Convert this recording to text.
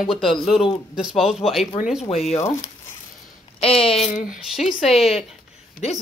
With the little disposable apron as well. And she said this